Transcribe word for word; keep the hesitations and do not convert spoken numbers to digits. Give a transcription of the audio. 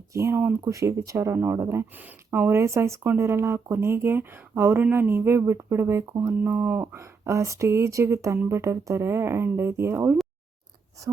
ಏನೋ ಒಂದು ಖುಷಿ ವಿಚಾರ ನೋಡಿದ್ರೆ ಅವರೇ ಸಹಿಸ್ಕೊಂಡಿರಲ್ಲ, ಕೊನೆಗೆ ಅವರನ್ನು ನೀವೇ ಬಿಟ್ಬಿಡಬೇಕು ಅನ್ನೋ ಸ್ಟೇಜಿಗೆ ತಂದುಬಿಟ್ಟಿರ್ತಾರೆ. ಆ್ಯಂಡ್ ಇದು ಆಲ್ ಸೊ.